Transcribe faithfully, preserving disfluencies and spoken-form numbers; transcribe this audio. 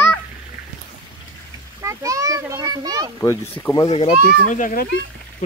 Mateo, ¿se van a subir? Pues sí, como es de gratis. ¿Cómo es de gratis?